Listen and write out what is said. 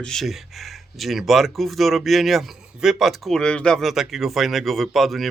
Dzisiaj dzień barków do robienia. Wypad, kurde, już dawno takiego fajnego wypadu nie